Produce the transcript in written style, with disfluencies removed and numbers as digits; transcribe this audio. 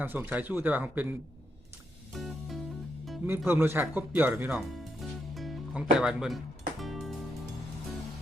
น้ำส้มสายชูแต่ว่าของเป็น มีเพิ่มรสชาติความเปรี้ยวนะพี่น้อง ของไต้หวันเพิ่น